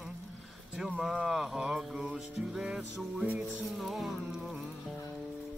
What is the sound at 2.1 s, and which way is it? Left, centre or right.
Music, centre.